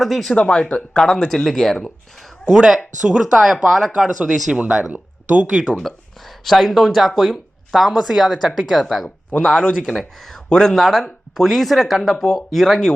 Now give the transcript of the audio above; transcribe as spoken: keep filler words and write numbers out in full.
അപ്രതീക്ഷിതമായിട്ട് കടന്നു ചെല്ലുകയായിരുന്നു. കൂടെ സുഹൃത്തായ പാലക്കാട് സ്വദേശിയും ഉണ്ടായിരുന്നു. തൂക്കിയിട്ടുണ്ട്. ഷൈൻ ടോം ചാക്കോയും താമസിയാതെ ചട്ടിക്കകത്താകും. ഒന്ന് ആലോചിക്കണേ, ഒരു നടൻ പോലീസിനെ കണ്ടപ്പോൾ ഇറങ്ങി.